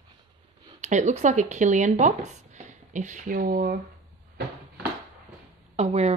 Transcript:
It looks like a Kilian box, if you're aware.